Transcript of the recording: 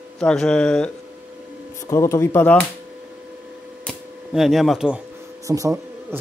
Takže skoro to vypadá. Nie, nemá to. Som sa